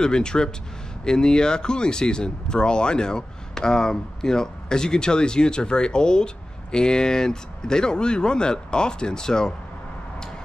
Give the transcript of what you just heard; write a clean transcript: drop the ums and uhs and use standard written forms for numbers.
Have been tripped in the cooling season, for all I know. You know, as you can tell, these units are very old and they don't really run that often. So